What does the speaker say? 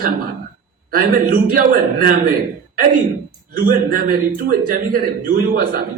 ခံပါလား။ဒါပေမဲ့လူတယောက်ရဲ့နာမည်အဲ့ဒီလူရဲ့နာမည်တွေသူ့ရဲ့ကြံပြီးခဲ့တဲ့မျိုးရိုးကစပြီး။